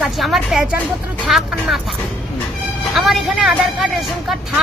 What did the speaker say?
আছি। আমার পেহচানপত্র থাক আর না থাক, আমার এখানে আধার card, ration card থাক।